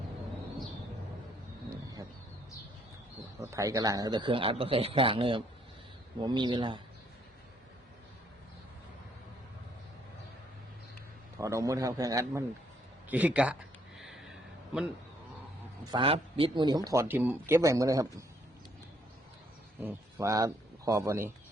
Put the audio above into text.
นี่ครับ รถไถกระล่างแต่เครื่องอัดบ่ใส่ล่างเลยครับ บ่มีเวลา ถอดออกหมดครับ เครื่องอัดมันเกะกะ มันฝาปิดมื้อนี้ผมถอดถิ่มเก็บไว้หมดเลยครับ ฝาครอบอันนี้